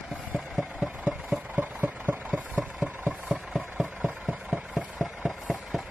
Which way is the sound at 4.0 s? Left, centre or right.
Right.